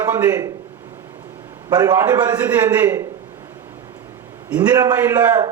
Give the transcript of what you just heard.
ఉంది. మరి వాటి పరిస్థితి ఏంది? ఇందిరమ్మ ఇళ్ళ.